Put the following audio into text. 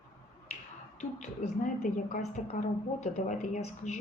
Тут, знаєте, якась така робота, давайте я скажу.